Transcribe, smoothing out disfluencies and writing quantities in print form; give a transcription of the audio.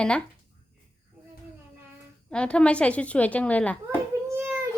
นะ เออ ทำไมใส่ชุดสวยจังเลยล่ะ